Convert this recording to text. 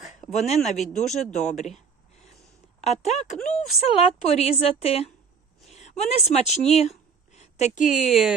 Вони навіть дуже добрі. А так, ну, в салат порізати. Вони смачні, такі.